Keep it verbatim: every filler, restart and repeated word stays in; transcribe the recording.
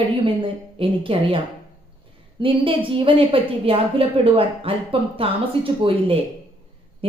കഴിയുമെന്ന് എനിക്കറിയാം. നിന്റെ ജീവനെപ്പറ്റി വ്യാകുലപ്പെടുവാൻ അല്പം താമസിച്ചു പോയില്ലേ?